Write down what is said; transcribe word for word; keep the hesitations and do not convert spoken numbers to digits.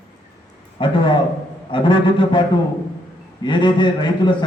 అటు అభివృద్ధితో పాటు ఏదైతే రైతుల.